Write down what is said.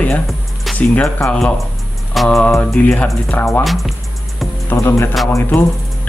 Ya, sehingga kalau dilihat di terawang, teman-teman melihat terawang itu.